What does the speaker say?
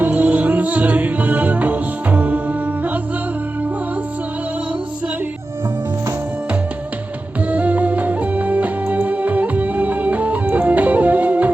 Söyle dostum. Hazır mısın söyle.